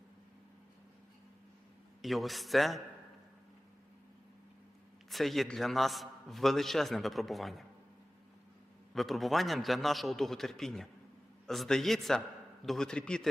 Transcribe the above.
І ось це є для нас величезним випробуванням. Випробуванням для нашого довготерпіння. Здається, довготерпіти.